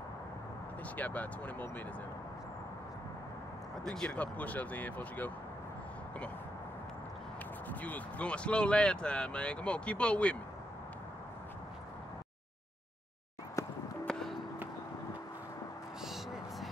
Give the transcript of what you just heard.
I think she got about 20 more minutes in her. We can get a couple push-ups in before she go. Come on. You was going slow last time, man. Come on, keep up with me. Shit.